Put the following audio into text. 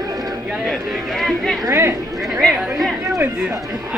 Yeah, Grant, what are you doing, son?